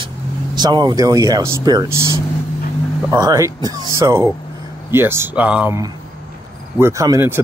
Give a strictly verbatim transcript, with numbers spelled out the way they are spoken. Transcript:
Some of them don't even have spirits. All right. So, yes, um, we're coming into